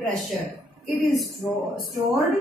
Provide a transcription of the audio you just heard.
Pressure. It is stored.